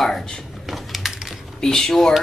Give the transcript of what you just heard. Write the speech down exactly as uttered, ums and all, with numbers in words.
Be sure.